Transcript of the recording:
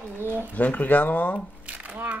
I think we got them all? Yeah.